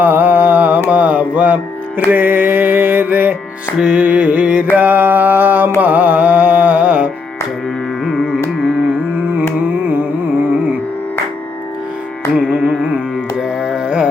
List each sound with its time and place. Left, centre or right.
0.0 s music: right
0.9 s carnatic music: right
2.0 s a sound: right
3.8 s a sound: right
5.8 s carnatic music: right
8.1 s carnatic music: left
9.6 s carnatic music: right
12.3 s carnatic music: right
13.4 s carnatic music: right